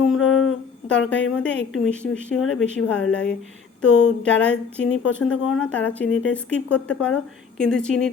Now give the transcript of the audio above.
কুমড়োর তরকারির মধ্যে একটু মিষ্টি মিষ্টি হলে বেশি ভালো লাগে। তো যারা চিনি পছন্দ করো না তারা চিনিটা স্কিপ করতে পারো, কিন্তু চিনি।